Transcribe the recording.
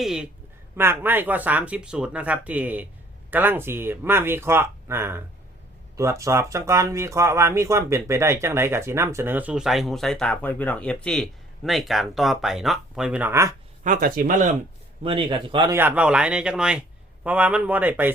อีกมากมายกว่า 30 สูตรนะครับ ที่กำลังสิมาวิเคราะห์ ตรวจสอบสังกรวิเคราะห์ว่ามีความเปลี่ยนไปได้จังไดก็สินำเสนอสู่สายหูสายตาพ่อพี่น้อง FC ในการต่อไปเนาะพ่อพี่น้องอ่ะเฮาก็สิมาเริ่มเมื่อนี้ก็สิขออนุญาตเว้าหลายในจักหน่อย เพราะว่ามันบ่ได้ไป